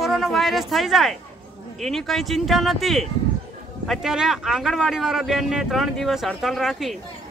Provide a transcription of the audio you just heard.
Corona virus થઈ જાય એની કંઈ ચિંતા નથી. અત્યારે આંગણવાડીવાળા બેનને 3 દિવસ હડતાલ રાખી.